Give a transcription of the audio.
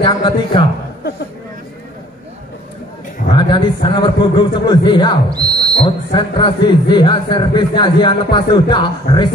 Yang ketiga ada di sana berpunggung 10 Ziao. Konsentrasi Zihan, servisnya Zihan lepas sudah.